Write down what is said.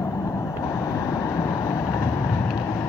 (no speech)